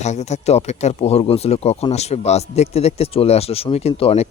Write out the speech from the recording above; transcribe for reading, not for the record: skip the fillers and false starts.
থাকতে থাকতে অপেক্ষার প্রহর গুনছিল কখন আসবে বাস। দেখতে দেখতে চলে আসলো। সময় কিন্তু অনেক।